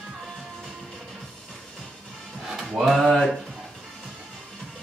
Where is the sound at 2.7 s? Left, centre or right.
Centre.